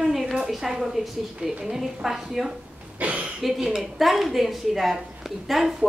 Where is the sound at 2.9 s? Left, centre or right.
Right.